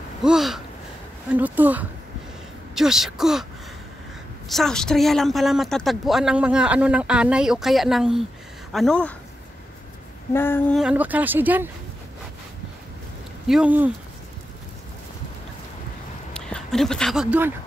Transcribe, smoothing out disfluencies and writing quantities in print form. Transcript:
Oh, ano to? Diyos ko. Sa Austria lang pala matatagpuan ang mga ano ng anay o kaya ng ano ba klase dyan? Yung ano ba tawag doon?